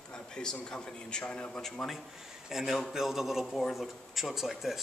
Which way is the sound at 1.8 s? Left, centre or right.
Centre.